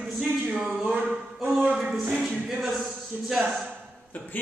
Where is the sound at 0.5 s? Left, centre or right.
Right.